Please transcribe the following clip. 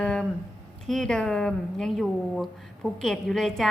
มที่เดิมยังอยู่ภูเก็ตอยู่เลยจ้า